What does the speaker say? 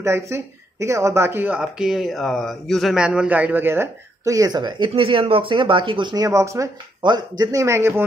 Type सी, ठीक है। और बाकी आपकी user manual guide वगैरह, तो ये सब है। इतनी सी अनबॉक्सिंग है, बाकी कुछ नहीं है बॉक्स में। और जितने ही महंगे फ़ोन।